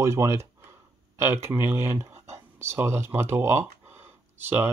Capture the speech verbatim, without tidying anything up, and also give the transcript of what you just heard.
Always wanted a chameleon, so that's my daughter. So.